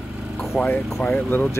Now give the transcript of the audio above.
Quiet, quiet little